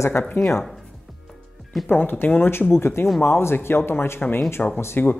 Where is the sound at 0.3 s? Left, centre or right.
Left.